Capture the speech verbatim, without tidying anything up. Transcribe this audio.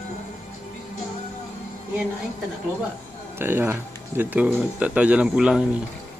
Ni anak I tak nak keluar, pak. Tak payah. Dia tu tak tahu jalan pulang ni.